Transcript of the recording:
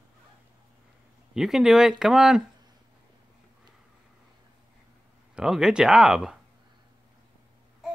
You can do it. Come on. Oh, good job.